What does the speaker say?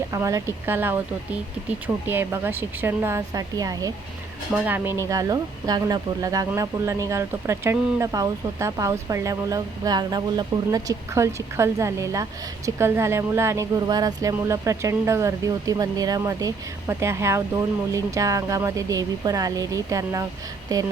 आम्हाला टिक्का लावत होती. किती छोटी आहे बघा, शिक्षणासाठी आहे. मग आम्ही निघालो गाणगापूरला. गाणगापूरला निघालो तो प्रचंड पाऊस होता. पाऊस पडल्यामुळं गाणगापूरला पूर्ण चिखल चिखल झालेला. चिखल झाल्यामुळं आणि गुरुवार असल्यामुळं प्रचंड गर्दी होती मंदिरामध्ये. मग त्या ह्या दोन मुलींच्या अंगामध्ये देवी पण आलेली. त्यांना.